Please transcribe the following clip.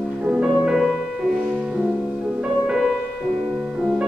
(no speech)